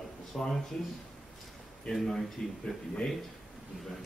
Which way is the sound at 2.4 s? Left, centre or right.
Centre.